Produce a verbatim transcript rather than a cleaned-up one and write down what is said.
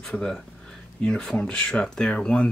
For the uniform to strap there. One.